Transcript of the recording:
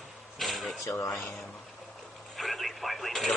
You're gonna get killed by him.